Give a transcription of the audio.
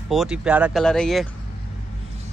बहुत ही प्यारा कलर है ये।